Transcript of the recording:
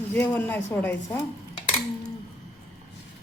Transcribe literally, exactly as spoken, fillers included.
जेवण नाही सोडायचं.